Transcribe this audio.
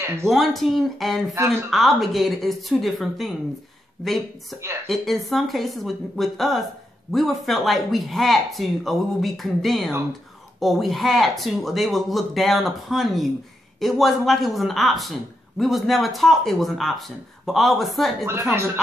Wanting and feeling obligated is two different things. In some cases with us, we were felt like we had to, or we will be condemned, or we had to, or they will look down upon you. It wasn't like it was an option. We was never taught it was an option. But all of a sudden it becomes an